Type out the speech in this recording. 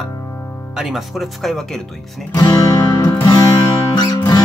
あります。これ使い分けるといいですね。